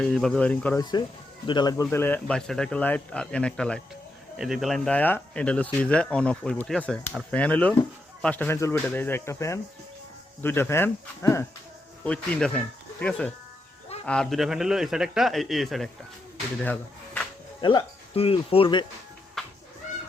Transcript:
এইভাবে ওয়ারিং করা হয়েছে। দুইটা লাইট বলতে গেলে বাইশ সাইডে একটা লাইট আর এনে একটা লাইট। এদিকে লাইন ডায়া, এটা হলো সুইচে অন অফ হইব, ঠিক আছে। আর ফ্যান হলো পাঁচটা ফ্যান চলবে এটা। এই যে একটা ফ্যান, দুইটা ফ্যান, হ্যাঁ, ওই তিনটা ফ্যান, ঠিক আছে। আর দুইটা ফ্যান হলো এই সাইডে একটা, এই সাইডে একটা, এটা দেখা যায়। এলা তুই ফোর বে।